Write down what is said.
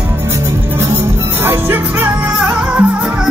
Ay, siempre.